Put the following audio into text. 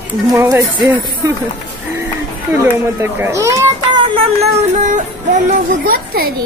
Молодец. Кулема такая. И это нам на Новый год.